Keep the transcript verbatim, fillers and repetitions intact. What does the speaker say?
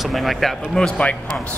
Something like that. But most bike pumps.